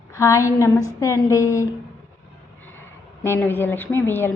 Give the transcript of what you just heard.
Hi, నమస్తే అండి. నేను విజయలక్ష్మి విఎల్.